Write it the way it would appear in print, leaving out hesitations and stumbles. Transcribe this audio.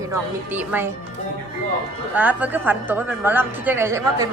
พี่น้องมิติใหม่ ป้าดเพิ่นก็ผันตัวมาเป็นหมอลำคิดจังได๋มาเป็น